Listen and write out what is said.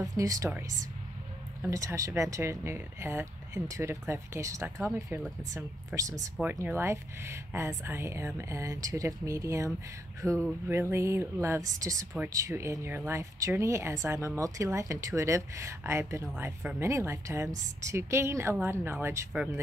New stories. I'm Natasha Venter at intuitiveclarifications.com if you're looking for some support in your life, as I am an intuitive medium who really loves to support you in your life journey. As I'm a multi-life intuitive, I've been alive for many lifetimes to gain a lot of knowledge from